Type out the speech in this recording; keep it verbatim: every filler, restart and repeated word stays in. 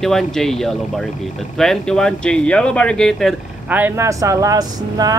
twenty-one J Yellow Variegated. twenty-one J Yellow Variegated ay nasa last na.